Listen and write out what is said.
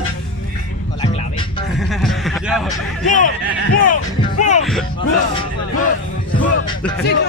No la clavé.